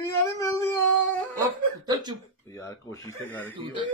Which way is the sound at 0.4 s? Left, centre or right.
Centre.